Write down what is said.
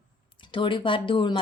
थोडीफार धूळ.